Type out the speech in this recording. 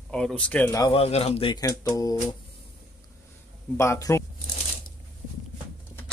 और उसके अलावा अगर हम देखें तो बाथरूम।